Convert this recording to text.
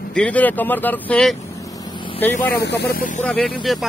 धीरे धीरे कमर दर्द से कई बार हम कमर पर पूरा वेट नहीं दे।